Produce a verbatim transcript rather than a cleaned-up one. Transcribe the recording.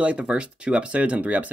Like the first two episodes and three episodes.